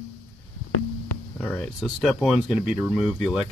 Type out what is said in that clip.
Alright, so step one is going to be to remove the